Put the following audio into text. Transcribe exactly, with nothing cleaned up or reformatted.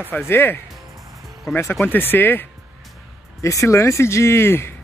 A fazer, começa a acontecer esse lance de.